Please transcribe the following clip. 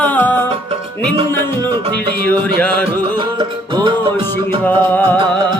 ನಿನ್ನನ್ನು ತಿಳಿಯೋರ್ಯಾರು ಓ ಶಿವ.